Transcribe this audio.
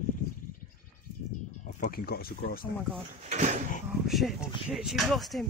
I fucking got us a grass snake. Oh my god. Oh shit. Oh shit, you've lost him.